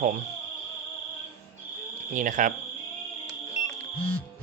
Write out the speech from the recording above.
ผม นี่นะครับ